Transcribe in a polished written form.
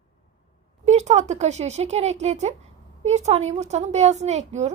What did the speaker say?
Bir tatlı kaşığı şeker ekledim. Bir tane yumurtanın beyazını ekliyorum.